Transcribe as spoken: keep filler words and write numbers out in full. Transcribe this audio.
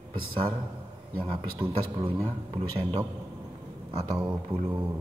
besar yang habis tuntas bulunya, bulu sendok atau bulu.